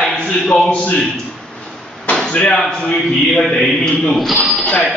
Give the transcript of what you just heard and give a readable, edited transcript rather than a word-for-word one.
一次公式，质量除以体积会等于密度。再。